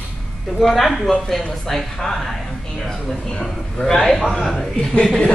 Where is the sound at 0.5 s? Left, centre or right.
Centre.